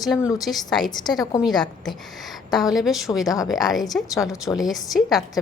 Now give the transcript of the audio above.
লুচির সাইজটা এরকমই রাখতে, তাহলে বেশ সুবিধা হবে। আর এই যে চলো চলে এসেছি রাত্রে।